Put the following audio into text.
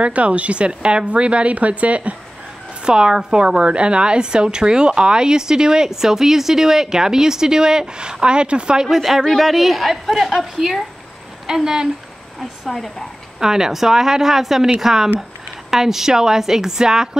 It goes. She said everybody puts it far forward, and that is so true. I used to do it. Sophie used to do it. Gabby used to do it. I had to fight with everybody. I put it up here and then I slide it back. I know. So I had to have somebody come and show us exactly.